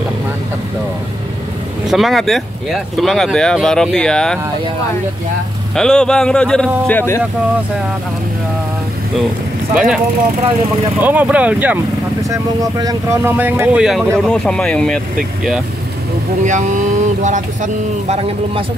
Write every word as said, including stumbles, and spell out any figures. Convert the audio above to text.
Mantap dong. Semangat ya. Ya, semangat, semangat ya, Bang Rocky ya. Ayo lanjut ya. Halo Bang Roger, sehat Halo, Bang ya? Joko, sehat alhamdulillah. Tuh, banyak. saya Mau ngobrol nih Bang Joko. Oh, ngobrol jam. Tapi saya mau ngobrol yang Krono sama yang Matic. Oh, yang Krono sama yang Matic ya. Hubung yang dua ratusan barangnya belum masuk.